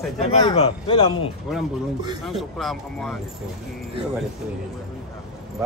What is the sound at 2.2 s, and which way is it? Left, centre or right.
Speech, centre.